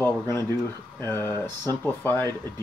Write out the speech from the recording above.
Well, we're going to do a simplified